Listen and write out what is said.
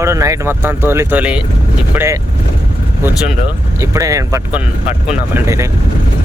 Night మొత్తం తోలి తోలి ఇప్పుడే కూర్చుండు. ఇప్పుడే నేను పట్టుకున్నా బండిని.